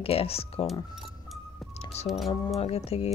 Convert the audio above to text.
Gas কম। So আম্মু আগে থেকে।